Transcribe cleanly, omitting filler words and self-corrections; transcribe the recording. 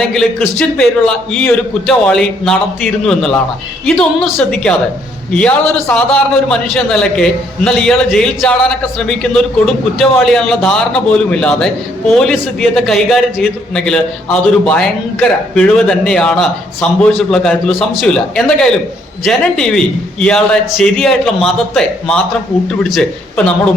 അല്ലെങ്കിൽ ക്രിസ്ത്യൻ പേരുള്ള ഈ ഒരു കുറ്റവാളി നടത്തിയിരുന്നു എന്നുള്ളതാണ്. ഇതൊന്നും ശ്രദ്ധിക്കാതെ ഇയാളൊരു സാധാരണ ഒരു മനുഷ്യൻ നിലയ്ക്ക്, എന്നാൽ ഇയാൾ ജയിൽ ചാടാനൊക്കെ ശ്രമിക്കുന്ന ഒരു കൊടും കുറ്റവാളിയാണുള്ള ധാരണ പോലുമില്ലാതെ പോലീസ് ഇദ്ദേഹത്തെ കൈകാര്യം ചെയ്തിട്ടുണ്ടെങ്കിൽ അതൊരു ഭയങ്കര പിഴവ് തന്നെയാണ് സംഭവിച്ചിട്ടുള്ള കാര്യത്തിൽ സംശയമില്ല. എന്തൊക്കെയായാലും ജനം TV ഇയാളുടെ ശരിയായിട്ടുള്ള മതത്തെ മാത്രം കൂട്ടുപിടിച്ച് ഇപ്പൊ നമ്മുടെ